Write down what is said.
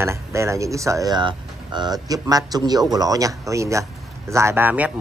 Này, đây là những cái sợi tiếp mát chống nhiễu của nó nha, các bác nhìn chưa, dài 3 m.